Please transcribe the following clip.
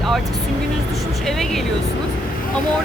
Artık süngünüz düşmüş, eve geliyorsunuz. Ama orada